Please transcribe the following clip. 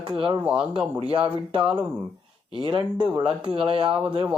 விளக்குகள் வாங்க முடியாவிட்டாலும் 2 விளக்குகளையாவது.